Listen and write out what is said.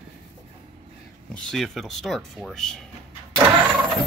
We'll see if it'll start for us.